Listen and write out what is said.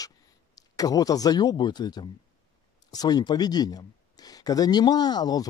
Кого-то заебывает этим своим поведением. Когда нема, вот.